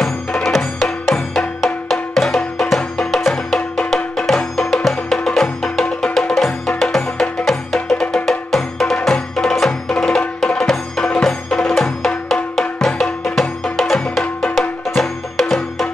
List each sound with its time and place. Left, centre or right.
0.8 s music: centre
3.5 s music: centre
3.9 s music: centre